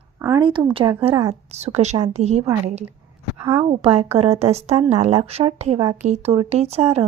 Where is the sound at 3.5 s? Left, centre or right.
Right.